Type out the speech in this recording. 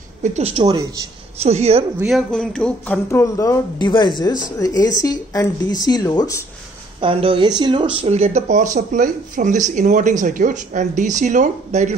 with the storage. So here we are going to control the devices, AC and DC loads, and AC loads will get the power supply from this inverting circuit, and DC load directly.